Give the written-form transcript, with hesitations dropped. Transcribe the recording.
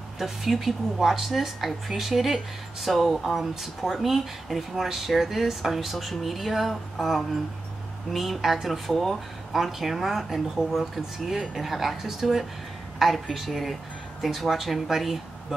The few people who watch this, I appreciate it. So support me, and if you want to share this on your social media, me acting a fool on camera and the whole world can see it and have access to it, I'd appreciate it. Thanks for watching, everybody.